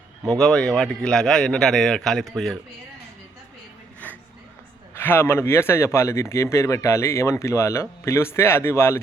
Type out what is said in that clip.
మొగ వాటికి లాగా ఎన్నటాడ కాలెత్తిపోయారు. మన వ్యూయర్సే చెప్పాలి దీనికి ఏం పేరు పెట్టాలి, ఏమని పిలవాలో. పిలిస్తే అది వాళ్ళు.